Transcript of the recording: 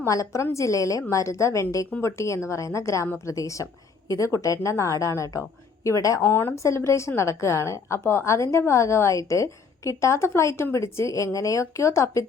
മലപ്പുറം ജില്ലയിലെ മരുത വെണ്ടേക്കുംപൊട്ടി എന്ന് പറയുന്ന ഗ്രാമപ്രദേശം. ഇത് കുട്ടേട്ടന്റെ നാടാണ് കേട്ടോ. ഇവിടെ ഓണം സെലിബ്രേഷൻ നടക്കുകയാണ്. അപ്പോൾ അതിന്റെ ഭാഗമായിട്ട് കിട്ടാത്ത ഫ്ലൈറ്റും പിടിച്ച് എങ്ങനെയൊക്കെയോ തപ്പി.